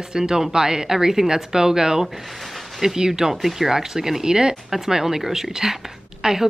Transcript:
And don't buy everything that's BOGO if you don't think you're actually gonna eat it. That's my only grocery tip. I hope